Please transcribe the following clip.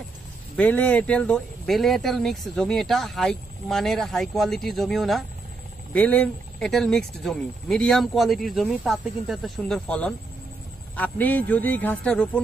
বেলে এঁটেল মিক্স জমি, এটা হাই মানের হাই কোয়ালিটির জমিও না, বেলে এঁটেল মিক্সড জমি, মিডিয়াম কোয়ালিটির জমি, তাতে কিন্তু এত সুন্দর ফলন। আপনি যদি ঘাসটা রোপণ